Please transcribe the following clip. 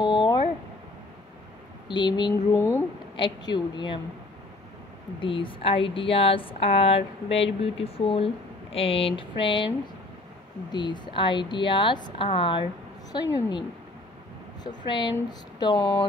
Living room aquarium. These ideas are very beautiful, and friends, these ideas are so unique. So friends, don't